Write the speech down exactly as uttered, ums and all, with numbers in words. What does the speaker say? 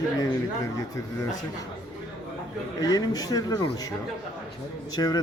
Gibi yenilikler getirdi dersek, e, yeni müşteriler oluşuyor. Çevre.